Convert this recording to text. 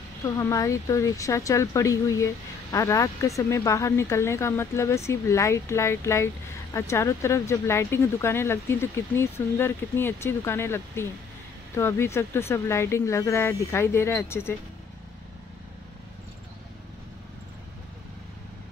तो हमारी तो रिक्शा चल पड़ी हुई है। और रात के समय बाहर निकलने का मतलब है सिर्फ light light light. और चारों तरफ जब लाइटिंग दुकानें लगती हैं तो कितनी सुंदर, कितनी अच्छी दुकानें लगती हैं। तो अभी तक तो सब लाइटिंग लग रहा है, दिखाई दे रहा है अच्छे से।